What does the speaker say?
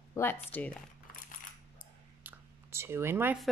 Let's do that. 2 in my